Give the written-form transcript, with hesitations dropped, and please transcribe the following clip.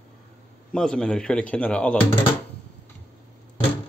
Malzemeleri şöyle kenara alalım.